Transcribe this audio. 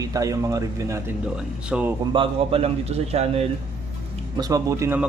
Yung mga review natin doon. So, kung bago ka pa lang dito sa channel, mas mabuti na